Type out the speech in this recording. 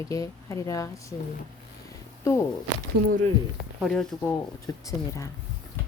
하리라 하시니 또 그물을 버려두고 좇으니라.